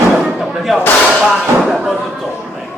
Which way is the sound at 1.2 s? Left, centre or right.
Centre.